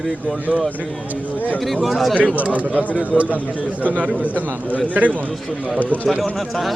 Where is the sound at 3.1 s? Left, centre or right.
Centre.